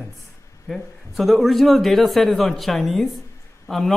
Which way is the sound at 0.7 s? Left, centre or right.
Centre.